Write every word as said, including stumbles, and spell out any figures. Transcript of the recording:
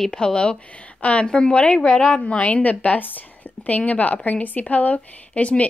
Pillow. Um, from what I read online, the best thing about a pregnancy pillow is